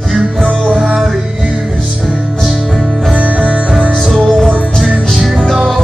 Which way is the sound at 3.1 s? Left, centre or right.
Right.